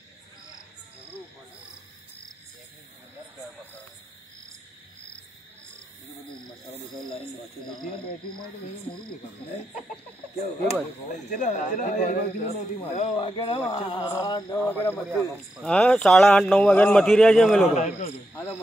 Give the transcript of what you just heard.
હા, 8:30 9 વાગ્યા મથી રહ્યા છે અમે લોકો.